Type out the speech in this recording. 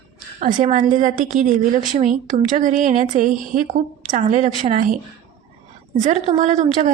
असे मानले जाते की देवी लक्ष्मी तुमच्या घरी येण्याचे हे खूप चांगले लक्षण आहे. जर तुम्हाला तुमच्या